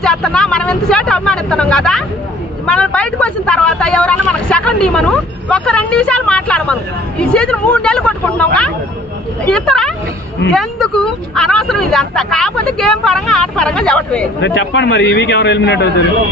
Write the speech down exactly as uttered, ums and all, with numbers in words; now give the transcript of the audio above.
చేస్తున్నా మనం ఎంతసేపు అభిమానిస్తున్నాం కదా, మనం బయటకు వచ్చిన తర్వాత ఎవరైనా మనకు సెకండ్ ఇమ్మను, ఒక్క రెండు నిమిషాలు మాట్లాడమను. ఈ సీజన్ మూడు నెలలు కొట్టుకుంటున్నాంగా, ఇతర ఎందుకు అనవసరం ఇదంతా. కాకపోతే గేమ్ పరంగా ఆట పరంగా చెప్పటమే. చెప్పండి మరి ఈ వీక్ ఎవరు ఎలిమినేట్ అవుతారు?